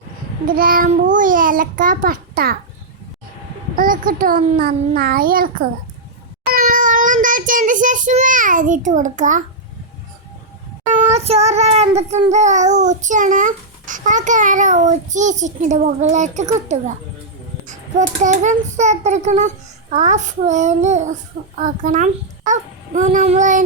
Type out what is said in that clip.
ഗ്രാമ്പൂ, ഏലക്ക, പട്ട അതൊക്കെ ഇട്ട് നന്നായി ഇളക്കുക. നമ്മൾ വെള്ളം തളിച്ചതിന് ശേഷം അരിയിട്ട് കൊടുക്കുക. നമ്മൾ ചോറ് വെന്തിട്ടുണ്ട്. അത് ഊച്ചിയാണ്. അതൊക്കെ നേരെ ഊച്ചി ചിക്കന്റെ മുകളിലായിട്ട് കിട്ടുക. പ്രത്യേകം ശ്രദ്ധിക്കണം, ആ ഫ്ലെയിമിൽ ആക്കണം. നമ്മൾ.